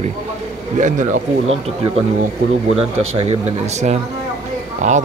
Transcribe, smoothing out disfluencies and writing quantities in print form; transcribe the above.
لأن العقول لن تطيقني والقلوب لن تسع يا ابن الإنسان.